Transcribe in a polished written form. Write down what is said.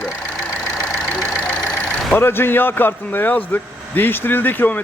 Aracın yağ kartında yazdık. Değiştirildiği kilometre.